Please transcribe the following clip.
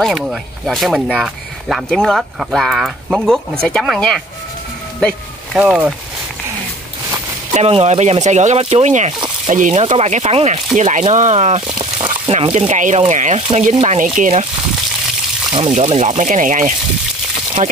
Nha mọi người. Rồi cái mình làm chén ớt hoặc là mắm ruốc mình sẽ chấm ăn nha. Đi thôi. Đây mọi người, bây giờ mình sẽ rửa cái bắp chuối nha. Tại vì nó có ba cái phấn nè, với lại nó nằm trên cây lâu ngày đó, nó dính ba này kia nữa. Đó, mình rửa mình lột mấy cái này ra nha. Thôi.